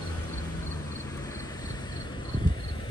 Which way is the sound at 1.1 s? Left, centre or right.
Centre.